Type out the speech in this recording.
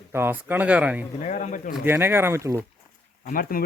ടാസ്ക്കാണ് കയറാൻ. ഇതിലേ കയറാൻ പറ്റുള്ളൂ. ഇതിനെ കയറാൻ പറ്റുള്ളൂ. ആ മരത്തുമ്മ.